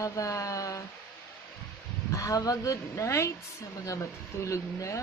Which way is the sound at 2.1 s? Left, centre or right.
Left.